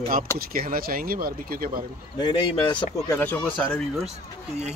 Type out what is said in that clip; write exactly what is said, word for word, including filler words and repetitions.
आप कुछ कहना चाहेंगे बारबेक्यू के बारे में? नहीं नहीं, मैं सबको कहना चाहूँगा सारे व्यूअर्स कि यही।